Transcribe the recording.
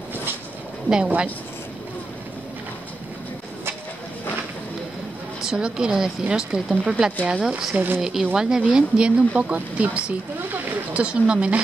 Da igual. Solo quiero deciros que el templo plateado se ve igual de bien yendo un poco tipsy. Esto es un homenaje.